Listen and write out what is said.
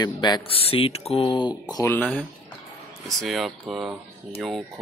Back seat को खोलना है, इसे आप यूं।